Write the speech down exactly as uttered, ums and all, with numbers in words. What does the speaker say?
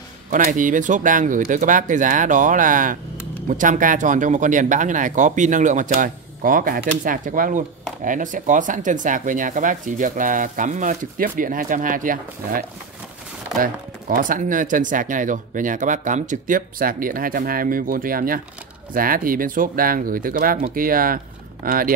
Con này thì bên shop đang gửi tới các bác cái giá đó là một trăm k tròn cho một con đèn bão như này, có pin năng lượng mặt trời, có cả chân sạc cho các bác luôn. Đấy, nó sẽ có sẵn chân sạc, về nhà các bác chỉ việc là cắm trực tiếp điện hai trăm hai mươi cho em. Đấy. Đây, có sẵn chân sạc như này rồi, về nhà các bác cắm trực tiếp sạc điện hai trăm hai mươi vôn cho em nhá. Giá thì bên shop đang gửi tới các bác một cái à, đèn.